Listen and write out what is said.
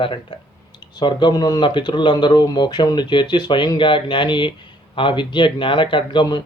స్వర్గమునున్న పితరులందరూ మోక్షమును చేర్చి స్వయంగా జ్ఞాని ఆ విద్య జ్ఞాన ఖడ్గము.